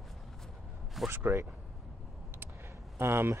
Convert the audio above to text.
Works great.